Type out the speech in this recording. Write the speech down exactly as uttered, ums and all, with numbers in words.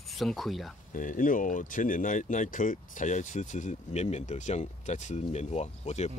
酸开啦。嗯，因为我前年那那一颗采来吃，吃是绵绵的，像在吃棉花。我这个。